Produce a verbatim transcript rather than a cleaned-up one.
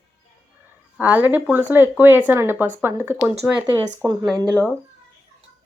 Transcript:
Already పులుసులో ఎక్కువ వేసానండి పసుపు, అందుకే కొంచెం అయితే వేసుకుంటున్నాను ఇందులో.